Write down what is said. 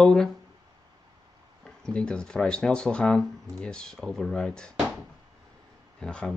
Ik denk dat het vrij snel zal gaan. Yes, override. En dan gaan we.